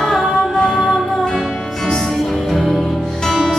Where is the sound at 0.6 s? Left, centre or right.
Centre.